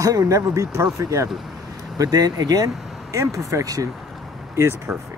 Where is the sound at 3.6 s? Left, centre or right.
Right.